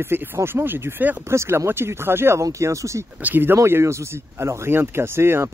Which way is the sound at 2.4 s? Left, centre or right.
Right.